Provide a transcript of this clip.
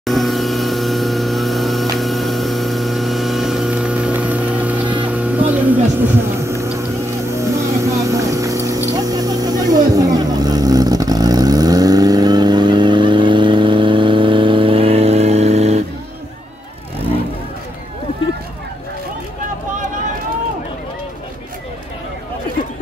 Nagyon ügyes kosár. Mára Gábor. Jó összerakva.